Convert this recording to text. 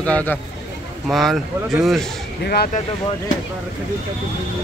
ज़्यादा माल, जूस। दिखाता तो बहुत है पर खरीदता कुछ नहीं।